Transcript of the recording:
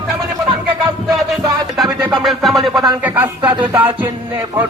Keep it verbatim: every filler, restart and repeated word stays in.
শ্যামলী প্রধানকে কাস্তে দাবিতে কমরেড শ্যামলী প্রধানকে কাস্তা দুই চিহ্নে ভোট।